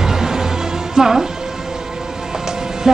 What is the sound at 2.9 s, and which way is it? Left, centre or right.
Music, centre.